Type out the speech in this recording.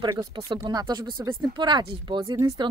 Dobrego sposobu na to, żeby sobie z tym poradzić, bo z jednej strony